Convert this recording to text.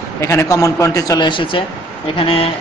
এখানে কমন পয়েন্টে চলে এসেছে। এখানে।